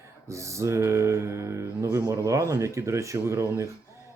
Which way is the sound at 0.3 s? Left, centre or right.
Right.